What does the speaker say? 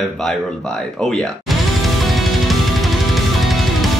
Viral vibe. Oh yeah.